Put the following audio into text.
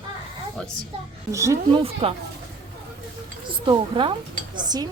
Ось. Житнувка 100 грам.